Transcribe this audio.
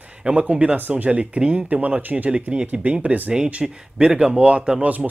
É uma combinação de alecrim, tem uma notinha de alecrim aqui bem presente, bergamota, noz.